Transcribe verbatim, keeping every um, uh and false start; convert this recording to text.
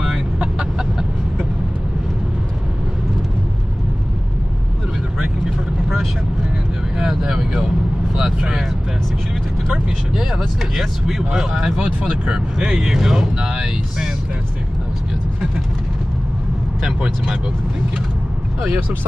Mine. A little bit of braking before the compression, and there we go. Yeah, there we go. Flat through it. Fantastic. Should we take the curb, Misha? Yeah, yeah, let's do it. Yes, we will. Uh, I vote for the curb. There you go. Nice. Fantastic. That was good. ten points in my book. Thank you. Oh, you have some